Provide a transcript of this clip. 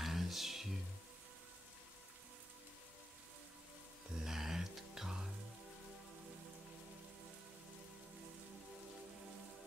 As you let go.